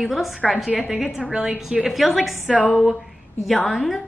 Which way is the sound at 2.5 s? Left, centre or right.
Left.